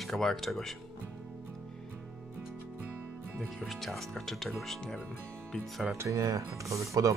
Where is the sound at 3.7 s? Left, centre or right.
Centre.